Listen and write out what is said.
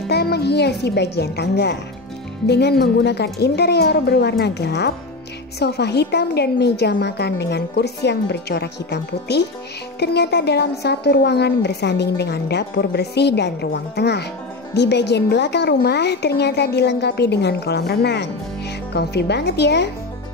Menghiasi bagian tangga. Dengan menggunakan interior berwarna gelap, sofa hitam dan meja makan dengan kursi yang bercorak hitam putih, ternyata dalam satu ruangan bersanding dengan dapur bersih dan ruang tengah. Di bagian belakang rumah ternyata dilengkapi dengan kolam renang. Comfy banget ya.